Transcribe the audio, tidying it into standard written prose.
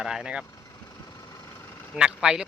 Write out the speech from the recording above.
รายนะครับ หนักไฟหรือ